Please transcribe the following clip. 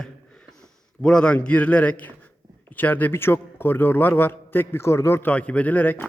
Buradan girilerek içeride birçok koridorlar var. Tek bir koridor takip edilerek.